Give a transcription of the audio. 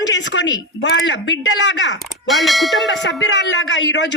చేసుకొని వాళ్ళ బిడ్డలాగా, వాళ్ళ కుటుంబ సభ్యురాల్లాగా ఈరోజు.